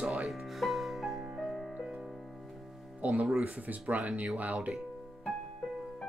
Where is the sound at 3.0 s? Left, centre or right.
Right.